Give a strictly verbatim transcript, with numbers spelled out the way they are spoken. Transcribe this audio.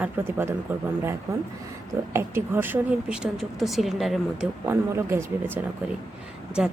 প্রতিপাদন করব আমরা এখন। তো একটি ঘর্ষণহীন পিস্টনযুক্ত সিলিন্ডারের মধ্যে ওয়ান মোল গ্যাস বিবেচনা করি, যার।